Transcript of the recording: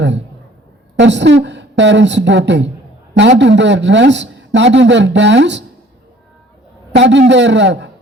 That's the parents' duty. Not in their dress, not in their dance, not in their.